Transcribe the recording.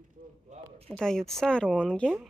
Дают саронги.